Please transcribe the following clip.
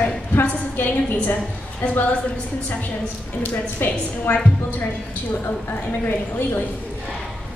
Process of getting a visa, as well as the misconceptions immigrants face and why people turn to immigrating illegally.